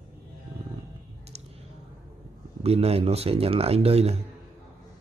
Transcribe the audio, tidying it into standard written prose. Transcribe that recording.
Bên này nó sẽ nhắn là anh đây này.